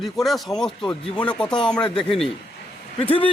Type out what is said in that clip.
করে সমস্ত জীবনে কোথাও আমরা দেখিনি পৃথিবী।